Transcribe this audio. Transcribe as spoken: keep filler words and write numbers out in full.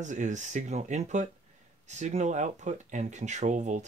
Is signal input, signal output, and control voltage.